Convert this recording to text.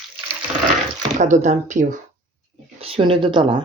Поки додам пів. Всю не додала.